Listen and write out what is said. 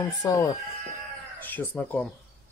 Сало с чесноком.